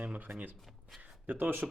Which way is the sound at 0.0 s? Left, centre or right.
Right.